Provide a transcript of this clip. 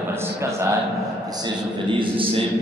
Para se casar, que sejam felizes sempre.